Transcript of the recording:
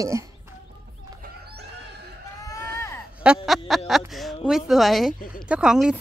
อุ้ยสวย เจ้าของรี